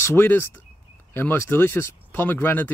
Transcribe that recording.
Sweetest and most delicious pomegranate.